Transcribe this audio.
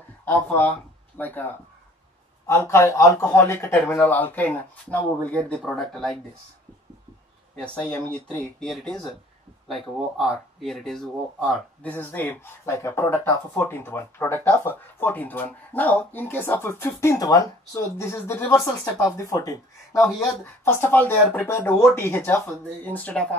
of like a alcoholic terminal alkane. Now we will get the product like this. SiMe3, here it is like OR, here it is OR. This is the like a product of 14th one, product of 14th one. Now in case of 15th one, so this is the reversal step of the 14th. Now here first of all they are prepared OTH of instead of